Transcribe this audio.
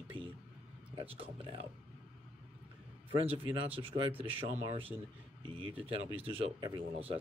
EP that's coming out. Friends, if you're not subscribed to the Sean Morrison YouTube channel, please do so. Everyone else.